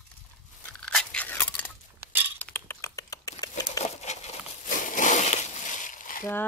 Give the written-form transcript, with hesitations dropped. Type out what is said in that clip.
จ้า